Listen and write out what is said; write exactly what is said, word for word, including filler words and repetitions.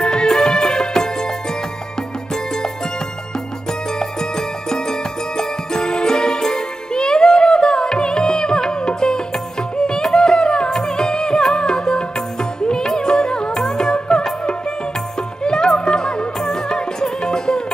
ఎదురుగా నీవుంటే నిదుర రానే రాదు, నీవు రావనుకుంటే లోకమంతా చేదు.